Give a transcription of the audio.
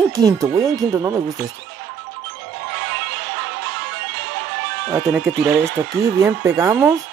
En quinto, voy en quinto, no me gusta esto. Voy a tener que tirar esto aquí. Bien, pegamos.